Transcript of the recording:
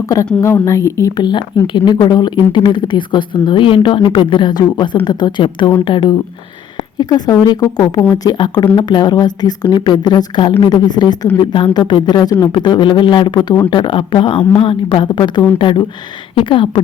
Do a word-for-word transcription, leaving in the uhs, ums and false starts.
ఒక రకంగా ఉన్నాయి. ఈ పిల్ల ఇంకెన్ని గొడవలు ఇంటి మీదకి తీసుకొస్తుందో ఏంటో అని పెద్దిరాజు వసంతతో చెప్తూ ఉంటాడు. ఇక శౌర్యకు కోపం వచ్చి అక్కడున్న ఫ్లవర్ వాజ్ తీసుకుని పెద్దిరాజు కాళ్ళ మీద విసిరేస్తుంది. దాంతో పెద్దిరాజు నొప్పితో విలవిల్లాడిపోతూ ఉంటాడు. అబ్బా అమ్మ అని బాధపడుతూ ఉంటాడు. ఇక అప్పుడు.